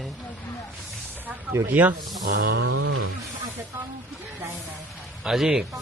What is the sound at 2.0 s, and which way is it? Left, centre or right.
Speech, right.